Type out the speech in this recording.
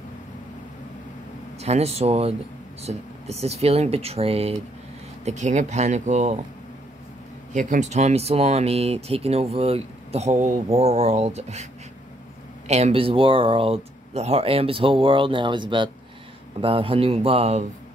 Ten of Swords. So this is feeling betrayed. The King of Pentacle. Here comes Tommy Salami taking over the whole world. Amber's world. Amber's whole world now is about her new love.